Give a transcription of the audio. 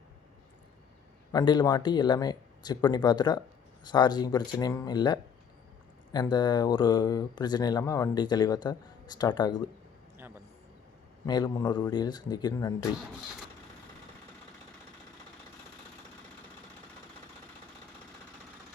வண்டியில் மாட்டி எல்லாமே செக் பண்ணி பார்த்துட்டா சார்ஜிங் பிரச்சனையும் இல்லை, எந்த ஒரு பிரச்சனையும் இல்லாமல் வண்டி தெளிவாக தான் ஸ்டார்ட் ஆகுது. மேலும் முன்னொரு வீடியோவில் சந்திக்கிறேன். நன்றி.